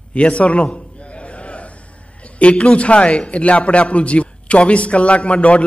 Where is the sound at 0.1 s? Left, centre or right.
Left.